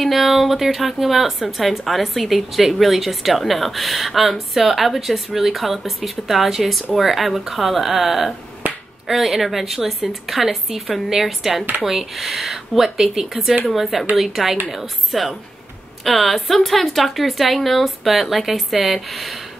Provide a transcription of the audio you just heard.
Know what they're talking about. Sometimes, honestly, they really just don't know. So I would just really call up a speech pathologist, or I would call a early interventionist and kind of see from their standpoint what they think, because they're the ones that really diagnose. So sometimes doctors diagnose, but like I said,